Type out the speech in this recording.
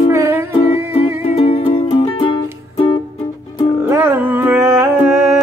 Let 'em ride.